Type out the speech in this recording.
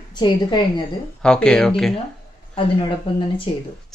ചെയ്തു കഴിഞ്ഞത്. പെയിന്റിങ് അതിനോടൊപ്പം തന്നെ ചെയ്തു.